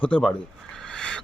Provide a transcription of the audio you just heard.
হতে পারে।